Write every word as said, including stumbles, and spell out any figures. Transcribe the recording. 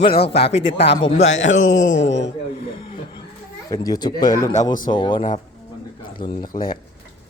ต้องฝากพี่ติดตามผมด้วยโอ้ เป็นยูทูบเบอร์รุ่นอาวุโสนะครับ รุ่นแรกๆ